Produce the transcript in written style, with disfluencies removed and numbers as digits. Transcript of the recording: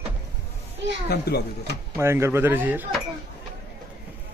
थांब, तुला देतो. My younger brother is here.